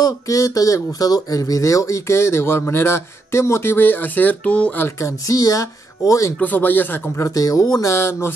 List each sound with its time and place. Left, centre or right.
0.0 s speech: left; by 4.7 s centre
5.0 s speech: left
6.4 s speech: left
7.2 s speech: left
7.9 s speech: left